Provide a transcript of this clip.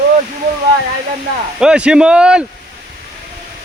ও শিমুল।